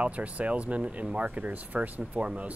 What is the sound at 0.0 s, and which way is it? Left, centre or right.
Speech, right.